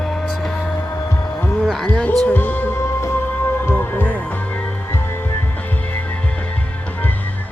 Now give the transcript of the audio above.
자, 오늘 안양천 로고에.